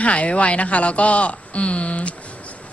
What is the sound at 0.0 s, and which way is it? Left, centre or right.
Speech, left.